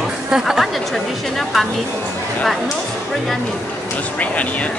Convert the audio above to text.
I want the traditional ban mian, but no spring onion. No spring onion.